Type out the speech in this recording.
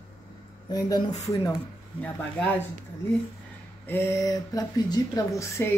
Eu ainda não fui, não. Minha bagagem tá ali. Para pedir para vocês.